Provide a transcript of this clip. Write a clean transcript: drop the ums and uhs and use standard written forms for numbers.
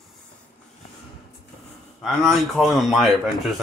I'm not even calling them my adventures.